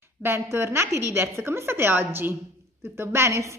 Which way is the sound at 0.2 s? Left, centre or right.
Right.